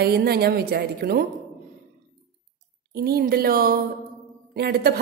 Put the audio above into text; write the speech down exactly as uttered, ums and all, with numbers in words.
എന്ന് ഞാൻ വിചാരിക്കണു. ഇനിയുണ്ടല്ലോ, ഇനി അടുത്ത.